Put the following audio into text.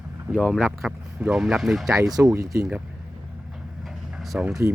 ยอมรับครับ ยอมรับในใจสู้จริง ๆ ครับ สองทีม